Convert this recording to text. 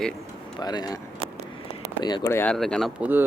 பாருங்கள், இப்போ எங்கள் கூட யார் இருக்கான்னா புது.